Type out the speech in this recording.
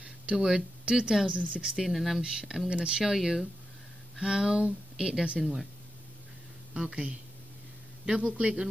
To Word 2016, and I'm gonna show you how it doesn't work. Okay, double click on.